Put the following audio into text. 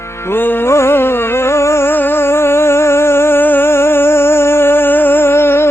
ও।